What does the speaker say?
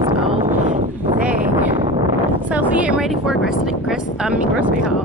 All day. So we getting ready for a grocery haul.